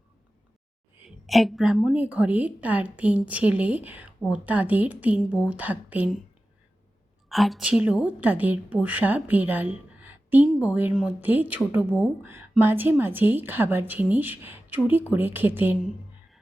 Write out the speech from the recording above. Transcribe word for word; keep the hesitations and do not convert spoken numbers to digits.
এক ব্রাহ্মণের ঘরে তার তিন ছেলে ও তাদের তিন বউ থাকতেন, আর ছিল তাদের পোষা বিড়াল। তিন বউয়ের মধ্যে ছোট বউ মাঝে মাঝেই খাবার জিনিস চুরি করে খেতেন।